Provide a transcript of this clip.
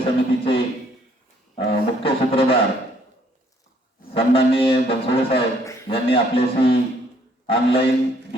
समितीचे मुख्य सूत्रधार सन्माननीय बनसोडे साहेब यांनी आपल्याशी ऑनलाईन.